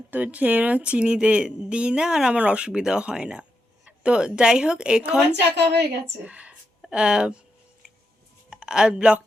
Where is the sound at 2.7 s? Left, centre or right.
Centre.